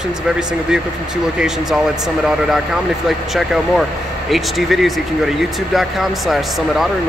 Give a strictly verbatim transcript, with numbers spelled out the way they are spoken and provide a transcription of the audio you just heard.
Of every single vehicle from two locations, all at summit auto dot com. And if you'd like to check out more H D videos, you can go to youtube dot com slash summit auto.